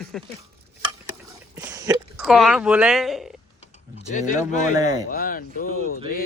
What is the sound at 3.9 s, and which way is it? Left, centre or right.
Speech, left.